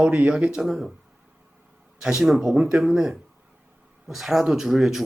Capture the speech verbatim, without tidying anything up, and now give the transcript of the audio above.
바울이 이야기했잖아요. 자신은 복음 때문에 살아도 주를 위해.